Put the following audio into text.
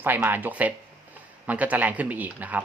ไฟมายกเซต มันก็จะแรงขึ้นไปอีกนะครับ